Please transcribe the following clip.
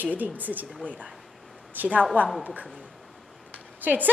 决定自己的未来，其他万物不可以。所以这。